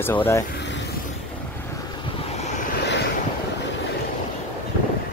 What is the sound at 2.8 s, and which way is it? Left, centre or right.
Vehicle, left.